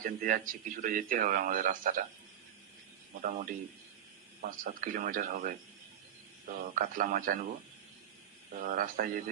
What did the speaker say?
আনতে যাচ্ছি, কিছুটা যেতে হবে আমাদের রাস্তাটা মোটামুটি 5-7 কিলোমিটার হবে। তো কাতলা মাছ আনবো। তো রাস্তায় যেতে।